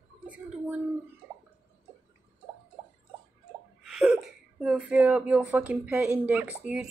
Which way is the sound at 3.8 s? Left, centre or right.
Centre.